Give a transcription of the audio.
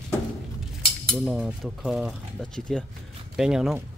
Lúc nó tôi kho đã chỉ thiệt. Cái nhà nó.